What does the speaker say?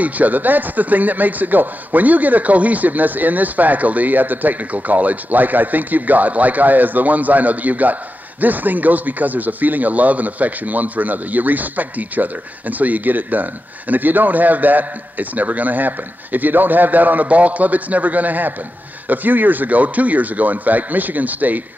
Each other. That's the thing that makes it go. When you get a cohesiveness in this faculty at the technical college, like I think you've got, as the ones I know that you've got, this thing goes because there's a feeling of love and affection one for another. You respect each other, and so you get it done. And if you don't have that, it's never going to happen. If you don't have that on a ball club, it's never going to happen. A few years ago, 2 years ago in fact, Michigan State